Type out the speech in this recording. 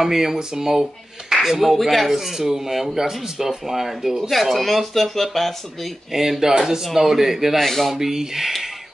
Come in with some more bangers too, man. We got some stuff lined up. We got some more stuff up our sleeve. And just know that that ain't gonna be.